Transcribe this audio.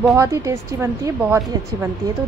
बहुत ही टेस्टी बनती है, बहुत ही अच्छी बनती है। तो।